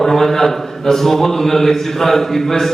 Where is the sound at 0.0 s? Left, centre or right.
Centre.